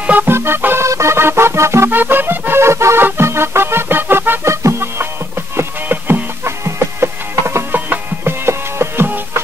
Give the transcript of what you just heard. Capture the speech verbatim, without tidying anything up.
(no speech)